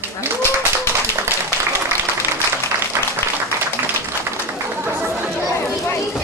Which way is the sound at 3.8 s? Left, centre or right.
Right.